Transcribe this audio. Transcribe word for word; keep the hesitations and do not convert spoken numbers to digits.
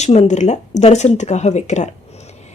மந்திரில் தரிசனத்துக்காக வைக்கிறார்.